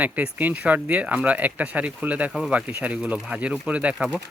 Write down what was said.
একটা স্ক্রিনশট দিয়ে আমরা একটা শাড়ি খুলে দেখাবো, বাকি শাড়িগুলো ভাঁজের উপরে দেখাবো।